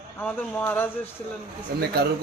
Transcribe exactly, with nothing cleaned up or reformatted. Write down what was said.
আমাদের মহারাজ এসেছিলেন। এমনি কারোর।